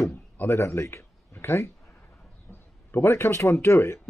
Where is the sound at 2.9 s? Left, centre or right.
Left.